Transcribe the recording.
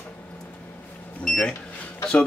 Okay, so